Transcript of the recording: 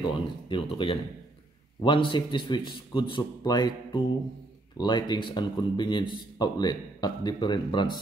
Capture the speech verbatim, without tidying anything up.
Ito ang tinutukoy yan. One safety switch could supply two lightings and convenience outlet at different branch.